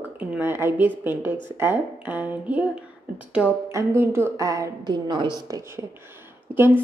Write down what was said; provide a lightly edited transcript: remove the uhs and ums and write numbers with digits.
In my ibisPaint X app, and here at the top I'm going to add the noise texture. You can